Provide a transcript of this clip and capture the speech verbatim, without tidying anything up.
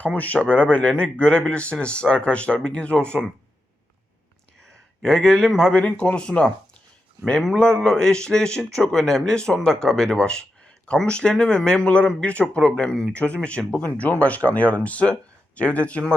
Kamu İşçi Haber haberlerini görebilirsiniz arkadaşlar. Bilginiz olsun. Gel gelelim haberin konusuna. Memurlarla işçiler için çok önemli son dakika haberi var. Kamu işçilerinin ve memurların birçok probleminin çözüm için bugün Cumhurbaşkanı Yardımcısı Cevdet Yılmaz